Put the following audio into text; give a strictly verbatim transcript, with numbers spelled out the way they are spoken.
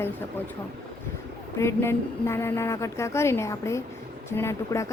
શકો છો. બ્રેડને નાના નાના કટકા કરીને આપણે ઝીણા ટુકડા.